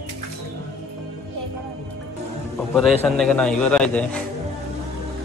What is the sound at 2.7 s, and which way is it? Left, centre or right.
A man's voice, centre.